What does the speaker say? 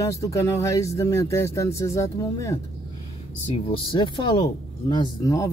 Do canal Raízes da Minha Terra está nesse exato momento. Se você falou nas 9